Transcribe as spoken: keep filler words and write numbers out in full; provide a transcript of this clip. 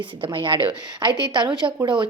సిద్ధమయ్యాడు. అయితే తనూజ కూడా.